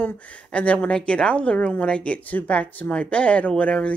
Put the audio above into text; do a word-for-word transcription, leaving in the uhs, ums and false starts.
And then when I get out of the room, when I get to back to my bed or whatever the